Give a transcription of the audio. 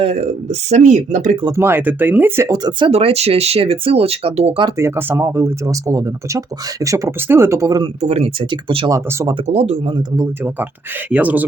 Самі, наприклад, маєте таємниці. От це, до речі, ще відсилочка до карти, яка сама вилетіла з колоди на початку. Якщо пропустили, то поверніться. Я тільки почала тасувати колоду, і у мене там вилетіла карта. І я зрозуміла,